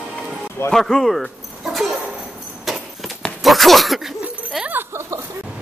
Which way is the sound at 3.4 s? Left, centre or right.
Centre.